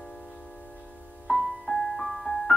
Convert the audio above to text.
(no speech)